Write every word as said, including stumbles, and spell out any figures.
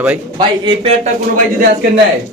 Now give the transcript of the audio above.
ভাই? ভাই, এই পেয়ারটা কোনো ভাই যদি আজকে নেয়।